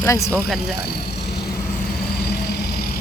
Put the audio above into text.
กำลังโซกันแล้วนี่